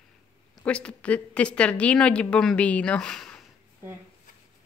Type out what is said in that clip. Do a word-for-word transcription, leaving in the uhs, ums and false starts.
Questo te- testardino di bambino. Eh.